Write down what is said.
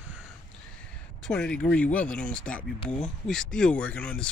20-degree weather don't stop you, boy. We still working on this.